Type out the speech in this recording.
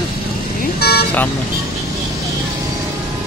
सामने।